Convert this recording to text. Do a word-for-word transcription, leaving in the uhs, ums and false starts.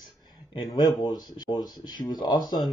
And Rebels. She was also.